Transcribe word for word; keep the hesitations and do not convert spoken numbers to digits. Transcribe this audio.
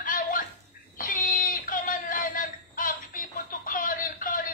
I want she come online and ask people to call in, call in.